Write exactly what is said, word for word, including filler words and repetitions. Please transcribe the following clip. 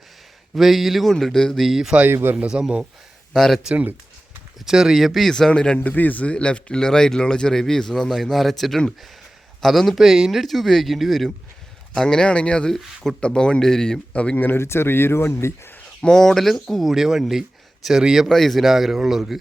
വെയിൽ കൊണ്ടിട്ട് ഇത് ഈ ഫൈബറിന്റെ സംഭവം നരച്ചുണ്ട്. ചെറിയ പീസാണ്, രണ്ട് പീസ് ലെഫ്റ്റിൽ റൈറ്റിലുള്ള ചെറിയ പീസ് നന്നായി നരച്ചിട്ടുണ്ട്. അതൊന്ന് പെയിന്റ് അടിച്ച് ഉപയോഗിക്കേണ്ടി വരും. അങ്ങനെയാണെങ്കിൽ അത് കുട്ടപ്പ വണ്ടിയായിരിക്കും. അപ്പോൾ ഇങ്ങനെ ഒരു ചെറിയൊരു വണ്ടി, മോഡൽ കൂടിയ വണ്ടി, ചെറിയ പ്രൈസിന് ആഗ്രഹമുള്ളവർക്ക്.